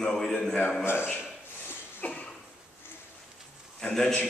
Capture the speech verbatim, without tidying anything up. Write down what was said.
Though we didn't have much. And then she